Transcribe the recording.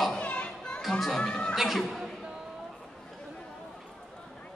감사합니다. Thank you.